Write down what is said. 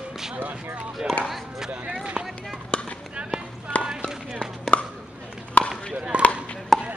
You're on here? Yeah. We're done. 7, 5, 2. Good.